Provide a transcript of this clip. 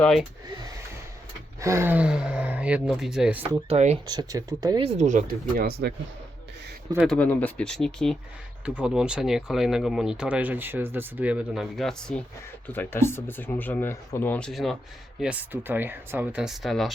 Tutaj. Jedno widzę jest tutaj, trzecie tutaj. Jest dużo tych gniazdek. Tutaj to będą bezpieczniki. Tu podłączenie kolejnego monitora, jeżeli się zdecydujemy do nawigacji. Tutaj też sobie coś możemy podłączyć. No, jest tutaj cały ten stelaż.